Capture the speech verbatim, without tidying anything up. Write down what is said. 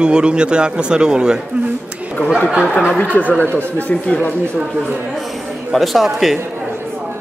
Důvodů mě to nějak moc nedovoluje. Mm-hmm. Koho tipujete na vítěze letos, myslím té hlavní soutěže? Padesátky.